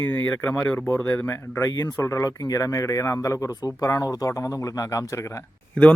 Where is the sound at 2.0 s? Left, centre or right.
Left.